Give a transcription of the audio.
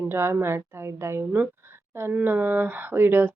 Enjoy ಮಾಡ್ತಾ ಇದ್ದ ಇವನು. ನನ್ನ ವೀಡಿಯೋಸ್.